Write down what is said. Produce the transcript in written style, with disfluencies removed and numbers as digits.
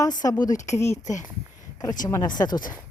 Аса будуть квіти. Коротше, в мене все тут.